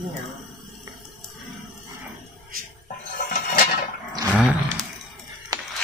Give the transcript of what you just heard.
Đó.